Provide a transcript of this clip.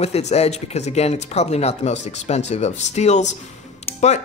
With its edge, because again, it's probably not the most expensive of steels, but